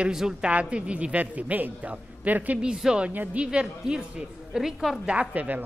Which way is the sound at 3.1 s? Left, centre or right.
Right.